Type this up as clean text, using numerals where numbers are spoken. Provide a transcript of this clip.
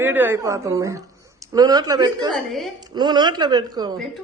Video అయిపోతుంది. నువ్వు నోట్లో పెట్టుకో, నువ్వు నోట్లో పెట్టుకో.